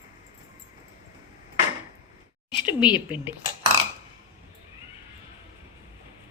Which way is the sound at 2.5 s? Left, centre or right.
Centre.